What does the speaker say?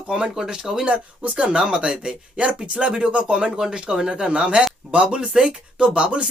Comment contest का winner उसका नाम बता देते हैं। यार पिछला वीडियो का कमेंट कॉन्टेस्ट का विनर का नाम है बाबुल शेख। तो बाबुल।